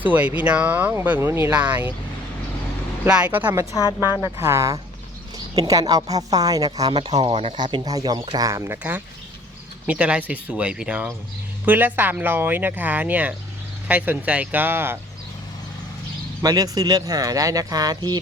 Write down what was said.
สวยพี่น้องเบิ่งนู่นนี่ลาย ลายก็ธรรมชาติมากนะคะ เป็นการเอาผ้าฝ้ายนะคะ มาทอนะคะ เป็นผ้าย้อมครามนะคะ มีแต่ลายสวยๆพี่น้องพื้นละ300นะคะ เนี่ย ใครสนใจก็ มาเลือกซื้อเลือกหาได้นะคะที่